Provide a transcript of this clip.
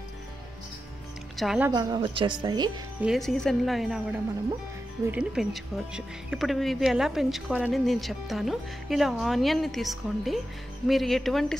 చాలా బాగా వచ్చేస్తాయి. ఏ సీజన్లో అయినా కూడా మనము వీటిని పెంచుకోవచ్చు. ఇప్పుడు ఇవి ఎలా పెంచుకోవాలని నేను చెప్తాను. ఇలా ఆనియన్ని తీసుకోండి. మీరు ఎటువంటి